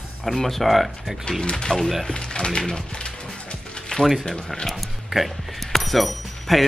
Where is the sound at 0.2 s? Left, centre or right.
Centre.